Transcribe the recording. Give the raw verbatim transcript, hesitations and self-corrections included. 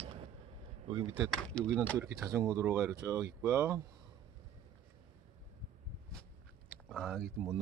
여기 밑에 여기는 또 이렇게 자전거 도로가 이렇게 쭉 있고요. 아, 여기 또 못.